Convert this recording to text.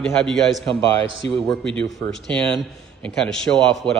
To have you guys come by, see what work we do firsthand, and kind of show off what